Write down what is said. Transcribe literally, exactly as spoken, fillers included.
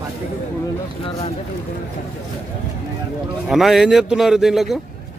అన్నా ఏం చెప్తున్నారు దీనిలకు?